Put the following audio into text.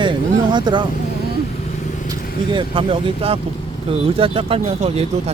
운영하더라. 이게 밤에 여기 쫙 그 의자 쫙 깔면서 얘도 다.